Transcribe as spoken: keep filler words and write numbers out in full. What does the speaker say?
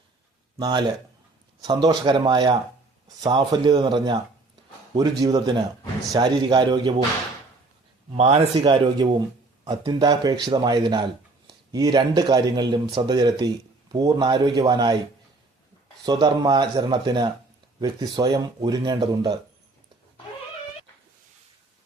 നാല്, സന്തോഷകരമായ സാഫല്യത നിറഞ്ഞ ഒരു ജീവിതത്തിന് ശാരീരികാരോഗ്യവും മാനസികാരോഗ്യവും അത്യന്താപേക്ഷിതമായതിനാൽ ഈ രണ്ട് കാര്യങ്ങളിലും ശ്രദ്ധ ചെലുത്തി പൂർണ്ണാരോഗ്യവാനായി സ്വധർമാചരണത്തിന് വ്യക്തി സ്വയം ഒരുങ്ങേണ്ടതുണ്ട്.